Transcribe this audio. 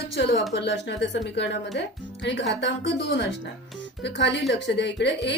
चल वापरलं असणार त्या समीकरणामध्ये आणि घातांक 2 असणार. तर खाली लक्ष द्या इकडे.